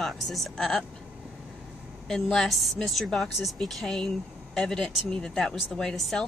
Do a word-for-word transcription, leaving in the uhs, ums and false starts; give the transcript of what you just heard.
Boxes up unless mystery boxes became evident to me that that was the way to sell.